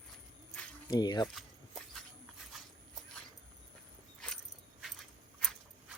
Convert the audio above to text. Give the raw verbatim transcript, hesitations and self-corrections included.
นี่ครับ